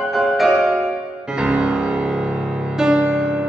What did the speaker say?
(no speech)